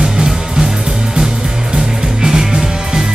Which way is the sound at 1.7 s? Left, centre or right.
Right.